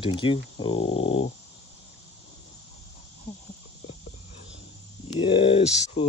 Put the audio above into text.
Thank you. Oh. Yes.